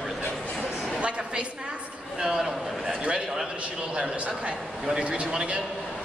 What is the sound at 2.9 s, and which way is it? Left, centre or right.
A woman's voice, right.